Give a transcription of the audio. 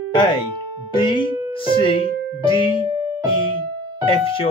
A, B, C, D, E, F sharp.